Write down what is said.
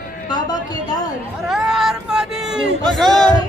बाबा केदार में उपस्थित।